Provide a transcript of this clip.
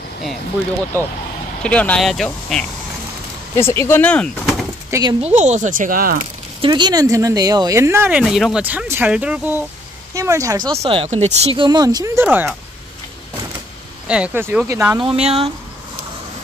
예, 물 요것도 들여놔야죠. 예. 그래서 이거는 되게 무거워서 제가 들기는 드는데요. 옛날에는 이런 거 참 잘 들고 힘을 잘 썼어요. 근데 지금은 힘들어요. 예, 그래서 여기 놔놓으면.